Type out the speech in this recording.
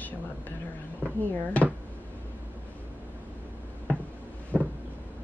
Show up better on here.